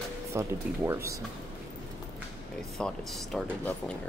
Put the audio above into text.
Thought it'd be worse. I thought it started leveling.